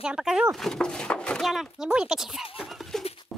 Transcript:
Я вам покажу, где она не будет катиться.